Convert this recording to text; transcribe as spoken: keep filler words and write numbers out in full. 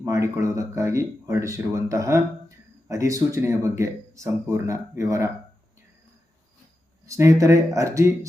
ಮಾಡಿಕೊಳ್ಳುವುದಕ್ಕಾಗಿ ಹೊರಡಿಸಿರುವಂತಹ ಅಧಿಸೂಚನೆಯ ಬಗ್ಗೆ ಸಂಪೂರ್ಣ ವಿವರ. ಸ್ನೇಹಿತರೆ, ಅರ್ಜಿ.